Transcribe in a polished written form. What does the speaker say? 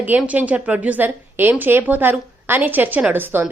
Game changer producer ఏం చేయబోతారు అనే చర్చ నడుస్తోంది.